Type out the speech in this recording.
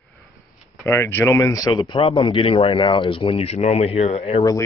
Alright, gentlemen, so the problem I'm getting right now is when you should normally hear the air release.